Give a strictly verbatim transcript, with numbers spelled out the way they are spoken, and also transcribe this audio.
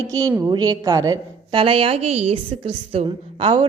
ஊழியக்காரர் தலையாகிய இயேசு கிறிஸ்துவும். அவர்.